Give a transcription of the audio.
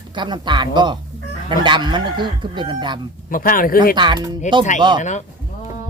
กับน้ำตาลบ่ดำๆมันคือเป็นดำ มะพร้าวนี่คือเห็ด น้ำตาล เห็ดไข่ ต้มบ่ นะเนาะ บ่